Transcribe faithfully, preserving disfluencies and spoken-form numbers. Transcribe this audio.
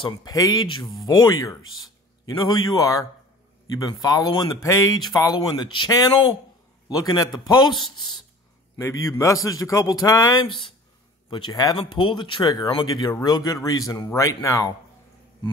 Some page voyeurs. You know who you are. You've been following the page, following the channel, looking at the posts. Maybe you messaged a couple times, but you haven't pulled the trigger. I'm gonna give you a real good reason right now.